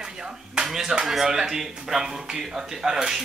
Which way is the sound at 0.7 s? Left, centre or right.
Centre.